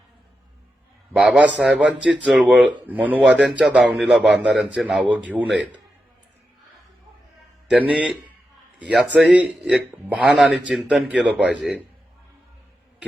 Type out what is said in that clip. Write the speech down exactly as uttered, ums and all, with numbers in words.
बाबासाहेबांची चळवळ मनुवाद्यांच्या दावणीला बांधणाऱ्यांचे नावं घेऊ नयेत. त्यांनी याचंही एक भान आणि चिंतन केलं पाहिजे.